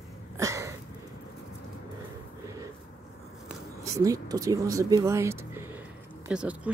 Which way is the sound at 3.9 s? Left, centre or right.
Centre.